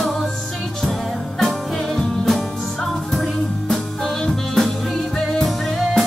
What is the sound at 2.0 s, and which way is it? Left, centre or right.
Music, centre.